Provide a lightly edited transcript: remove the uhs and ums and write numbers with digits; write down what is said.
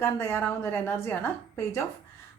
തയ്യാറാവുന്ന ഒരു എനർജിയാണ് page of.